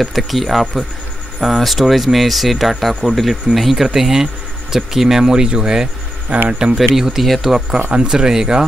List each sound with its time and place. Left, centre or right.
0.0 s speech: centre
6.3 s speech: right
6.8 s speech: centre